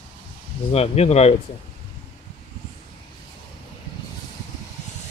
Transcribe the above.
Не знаю, мне нравится.